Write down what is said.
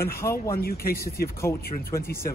When Hull won UK City of Culture in 2017,